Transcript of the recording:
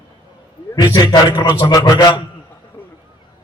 BC కార్యక్రమం సందర్భంగా.